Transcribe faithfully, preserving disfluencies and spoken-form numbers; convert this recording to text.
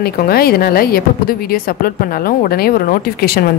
பண்ணிக்கோங்க. இதனால் எப்போ புது வீடியோஸ் அப்லோட் பண்ணாலும் உடனே ஒரு நோட்டிஃபிகேஷன் வந்து.